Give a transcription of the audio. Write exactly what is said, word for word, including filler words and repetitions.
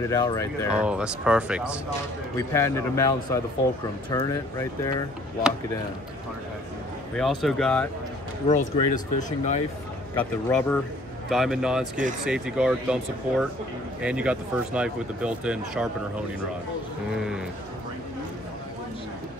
It out right there. Oh, that's perfect. We patented them out inside the fulcrum. Turn it right there, lock it in. We also got world's greatest fishing knife. Got the rubber, diamond non-skid, safety guard, thumb support, and you got the first knife with the built-in sharpener honing rod. Mm.